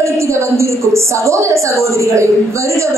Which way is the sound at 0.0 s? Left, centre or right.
Right.